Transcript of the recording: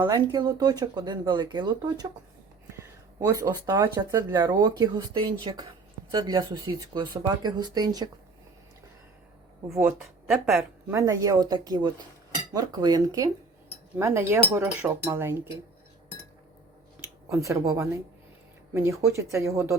Маленький лоточок, один великий лоточок. Ось остача, це для Рокі гостинчик, це для сусідської собаки гостинчик. Вот. Тепер в мене є отакі от морквинки, в мене є горошок маленький, консервований. Мені хочеться його додати.